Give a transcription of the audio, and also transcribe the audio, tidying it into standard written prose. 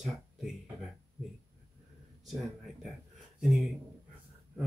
Something like that. Anyway.